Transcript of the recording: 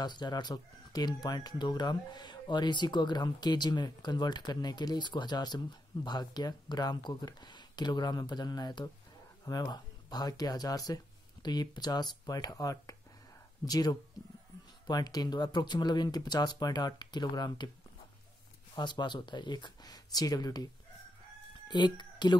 50,803.2 ग्राम। और इसी को अगर हम केजी में कन्वर्ट करने के लिए इसको 1000 से भाग किया, ग्राम को अगर किलोग्राम में बदलना है तो हमें भाग किया 1000 से, तो ये 50.8 0.32 अप्रोक्सीमेट मतलब यानी कि 50.8 किलोग्राम के आसपास होता है एक CWT। 1 kilo.